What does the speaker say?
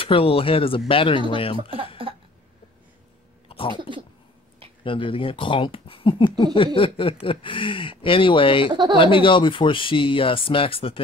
Her little head is a battering ram. Clomp. Gonna do it again. Clomp. Anyway, let me go before she smacks the thing.